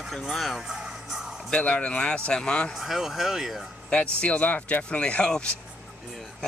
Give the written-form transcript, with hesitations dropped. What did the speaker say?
Fucking loud. A bit louder than last time, huh? Hell yeah. That sealed off definitely helps. Yeah.